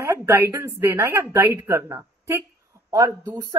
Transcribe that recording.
है गाइडेंस देना या गाइड करना, ठीक। और दूसरा